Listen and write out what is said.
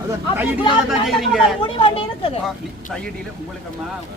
தையிட்டியில தான் செய்றீங்க. முடிவண்டி இருக்குது. தையிட்டியில உங்களுக்கு அம்மா.